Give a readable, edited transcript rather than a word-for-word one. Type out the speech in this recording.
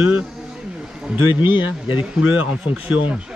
2, 2,5, hein. Il y a des couleurs en fonction.